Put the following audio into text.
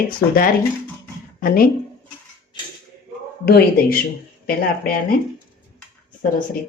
સુધારી અને ધોઈ દઈશું. પહેલાં આપણે આને સરસ રીતે.